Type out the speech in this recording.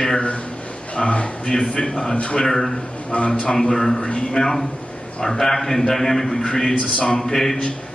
Share via Twitter, Tumblr, or email. Our backend dynamically creates a song page.